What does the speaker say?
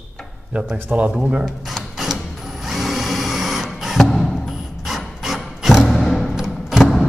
Já está instalado no lugar.